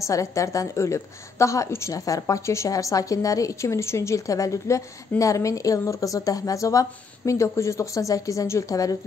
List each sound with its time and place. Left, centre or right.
0.0 s a woman's voice: left